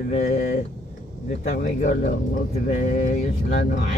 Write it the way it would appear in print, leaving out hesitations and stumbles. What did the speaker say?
ותרנגולות, ויש לנו.